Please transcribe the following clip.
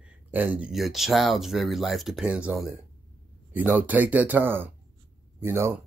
And your child's very life depends on it. You know, take that time, you know.